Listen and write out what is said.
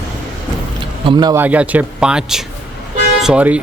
હમણાં વાગ્યા છે 5, સોરી.